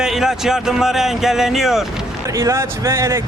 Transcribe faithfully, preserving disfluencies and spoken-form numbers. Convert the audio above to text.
İlaç yardımları engelleniyor. İlaç ve elektrik.